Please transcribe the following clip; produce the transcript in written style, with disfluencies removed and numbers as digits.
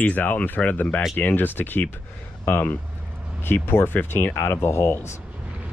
These out and threaded them back in just to keep POR 15 out of the holes.